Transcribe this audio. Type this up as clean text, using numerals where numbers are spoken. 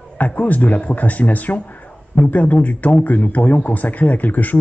À cause de la procrastination, nous perdons du temps que nous pourrions consacrer à quelque chose.